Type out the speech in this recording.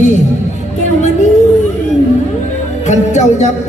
แก้วมานี่ คันเจ้ายับ